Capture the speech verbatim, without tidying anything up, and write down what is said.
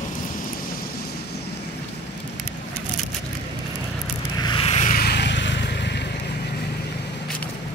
(no speech)